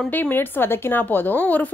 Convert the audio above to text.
20 minutes வதக்கினா போதும். ஒரு